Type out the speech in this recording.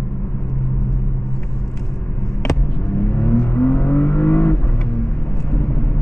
(no speech)